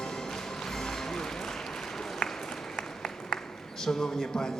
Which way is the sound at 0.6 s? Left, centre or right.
Centre.